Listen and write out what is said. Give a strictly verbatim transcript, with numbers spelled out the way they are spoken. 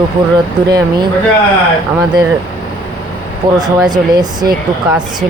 দুপুর রোদ্দুরে আমি আমাদের পৌরসভায় চলে এসেছি, একটু কাজ ছিল।